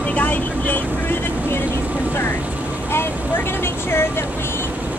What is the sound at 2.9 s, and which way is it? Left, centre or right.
Speech, left.